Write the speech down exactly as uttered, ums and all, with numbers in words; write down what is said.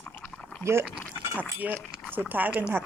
เยอะผักเยอะสุดท้ายเป็นผัก